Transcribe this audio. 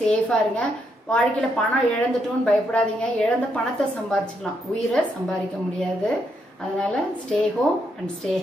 சேஃபாக இருங்க. வாழ்க்கையில் பணம் இழந்துட்டோம்னு பயப்படாதீங்க. இழந்த பணத்தை சம்பாரிச்சுக்கலாம், உயிரை சம்பாதிக்க முடியாது. அதனால stay home and stay.